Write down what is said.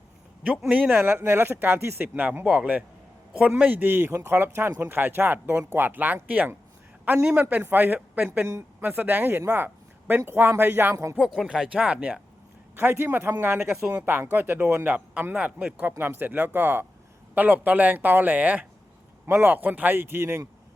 ยุคนี้นะในรัชกาลที่ 10นะผมบอกเลย คนไม่ดีคนคอร์รัปชันคนขายชาติโดนกวาดล้างเกลี้ยง อันนี้มันเป็นไฟเป็นมันแสดงให้เห็นว่าเป็นความพยายามของพวกคนขายชาติเนี่ย ใครที่มาทำงานในกระทรวงต่างๆ ก็จะโดนแบบอำนาจมืดครอบงำเสร็จแล้วก็ตลบตะแลงตอแหล มาหลอกคนไทยอีกทีหนึ่ง